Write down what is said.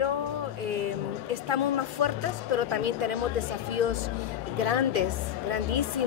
Estamos más fuertes, pero también tenemos desafíos grandes, grandísimos.